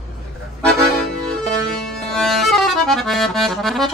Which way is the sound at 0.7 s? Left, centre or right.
Centre.